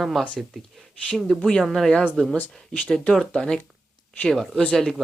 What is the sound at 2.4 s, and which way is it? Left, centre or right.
Speech, left.